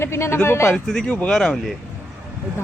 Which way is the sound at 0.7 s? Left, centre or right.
Centre.